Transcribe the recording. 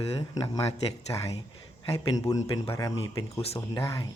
อนำมาแจกจ่ายให้เป็นบุญเป็นบารมีเป็นกุศลได้